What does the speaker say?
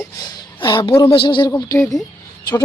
বড় মেশিনে যেরকম ট্রে দিই, ছোটো।